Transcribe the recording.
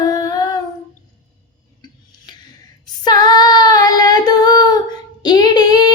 ಸಾಲದು ಇಡೀ.